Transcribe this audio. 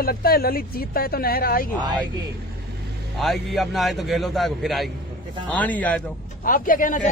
लगता है ललित जीतता है तो नहर आएगी? आएगी, आएगी। अब ना आए तो गहलोत आएगा फिर आएगी, आनी आए तो। आप क्या कहना चाहेंगे?